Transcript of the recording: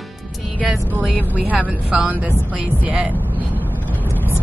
Can you guys believe we haven't found this place yet? It's